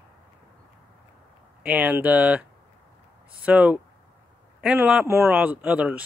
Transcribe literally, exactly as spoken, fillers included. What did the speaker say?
And, uh, so, and a lot more other